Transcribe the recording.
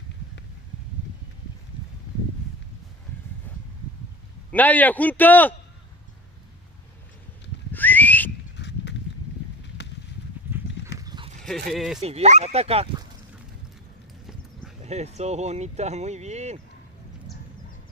Nadia, junto. Muy bien, ataca. Eso, bonita, muy bien.